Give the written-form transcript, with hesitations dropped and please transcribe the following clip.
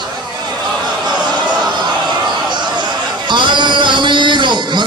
الامیر۔